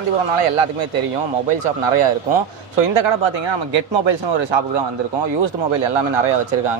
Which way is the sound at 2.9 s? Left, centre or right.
Right.